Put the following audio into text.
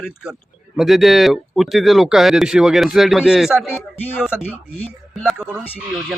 करतो. म्हणजे जे उच्च लोक आहेत, वगैरे त्यांच्यासाठी म्हणजे साठी ही जिल्हा कडून ही योजना.